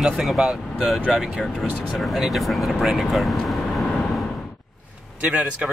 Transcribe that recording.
Nothing about the driving characteristics that are any different than a brand new car. Dave and I discovered